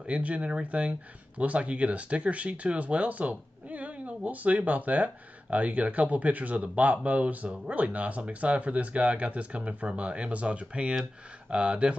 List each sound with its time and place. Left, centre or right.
0.0 s speech: right